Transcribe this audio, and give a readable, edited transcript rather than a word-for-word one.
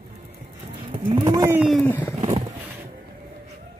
Mwen.